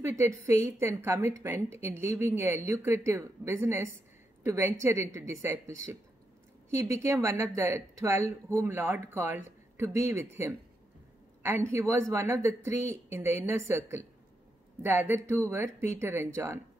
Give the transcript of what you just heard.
Exhibited faith and commitment in leaving a lucrative business to venture into discipleship. He became one of the 12 whom Lord called to be with him, and he was one of the three in the inner circle. The other two were Peter and John.